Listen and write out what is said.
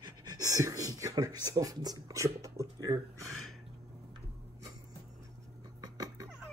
Suki got herself in some trouble here.